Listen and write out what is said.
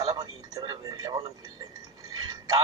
தளபதியை தவிர வேறு எவனும் இல்லை.